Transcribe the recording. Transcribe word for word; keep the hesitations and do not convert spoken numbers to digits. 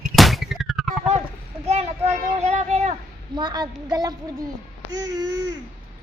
કે નતો હાલતો જરા પેલો ગલ્લા પૂર દી.